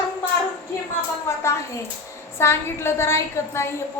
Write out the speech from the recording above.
मारून खिमा बनवत आहे. सांगितलं तर ऐकत नाही हे.